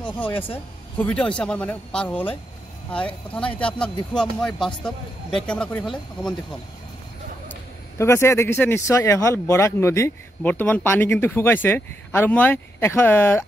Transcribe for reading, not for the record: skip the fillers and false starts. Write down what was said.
ওখ হৈ আছে, সুবিধা হৈছে আমাৰ মানে পাৰ হ'বলৈ। কথা নাই, এতিয়া আপোনাক দেখুৱাম মই বাস্তৱ, বেক কেমেৰা কৰি পেলাই অকণমান দেখুৱাম। তো কৈছে দেখিছে নিশ্চয়, এ হ'ল বৰাক নদী। বৰ্তমান পানী কিন্তু শুকাইছে আৰু মই।